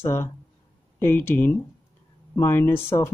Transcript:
18 minus of